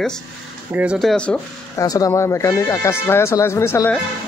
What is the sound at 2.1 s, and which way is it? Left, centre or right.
Speech, left.